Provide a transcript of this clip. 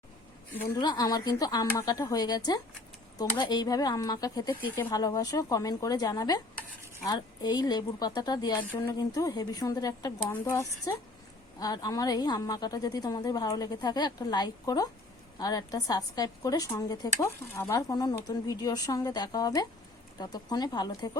বন্ধুরা, আমার কিন্তু আম মাখাটা হয়ে গেছে। তোমরা এইভাবে আম মাখা খেতে কে কে ভালোবাসো কমেন্ট করে জানাবে। আর এই লেবুর পাতাটা দেওয়ার জন্য কিন্তু হেভি সুন্দর একটা গন্ধ আসছে। আর আমার এই আম মাখাটা যদি তোমাদের ভালো লেগে থাকে একটা লাইক করো আর একটা সাবস্ক্রাইব করে সঙ্গে থেকো। আবার কোনো নতুন ভিডিওর সঙ্গে দেখা হবে, ততক্ষণে ভালো থেকো।